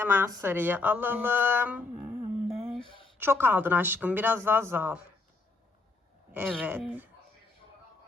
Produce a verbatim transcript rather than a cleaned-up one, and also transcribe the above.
Hemen sarıyı alalım. Beş. Çok aldın aşkım. Biraz az al. Evet.